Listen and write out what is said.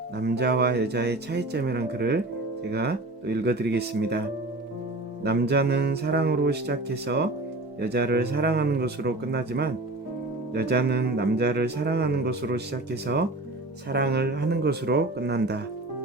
남자와 여자의 차이점이란 글을 제가 또 읽어드리겠습니다. 남자는 사랑으로 시작해서 여자를 사랑하는 것으로 끝나지만 여자는 남자를 사랑하는 것으로 시작해서 사랑을 하는 것으로 끝난다.